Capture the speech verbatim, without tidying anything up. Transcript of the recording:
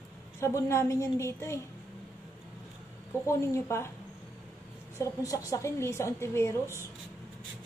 Sabon namin yan dito eh. Kukunin nyo pa. Sarap ng saksakin, Lisa Ontiveros.